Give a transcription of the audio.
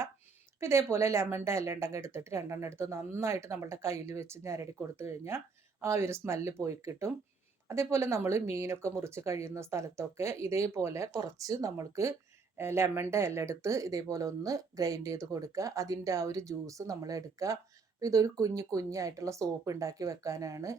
അപ്പോൾ ഇതേപോലെ ലെമണിന്റെ ഇല ഉണ്ടെങ്കിൽ എടുത്തിട്ട് രണ്ടെണ്ണം എടുത്ത് നന്നായിട്ട് നമ്മളുടെ കയ്യിൽ വെച്ച് ഞെരടി കൊടുത്തു കഴിഞ്ഞാൽ ആ ഒരു സ്മെല്ല് പോയി കിട്ടും. അതേപോലെ നമ്മൾ മീനൊക്കെ മുറിച്ച് കഴിയുന്ന സ്ഥലത്തൊക്കെ ഇതേപോലെ കുറച്ച് നമ്മൾക്ക് ലെമണിന്റെ ഇല എടുത്ത് ഇതേപോലെ ഒന്ന് ഗ്രൈൻഡ് ചെയ്ത് കൊടുക്കുക. അതിന്റെ ആ ഒരു ജ്യൂസ് നമ്മൾ എടുക്കുക. ഇതൊരു കുഞ്ഞു കുഞ്ഞായിട്ടുള്ള സോപ്പ് ഉണ്ടാക്കി വെക്കാനാണ്.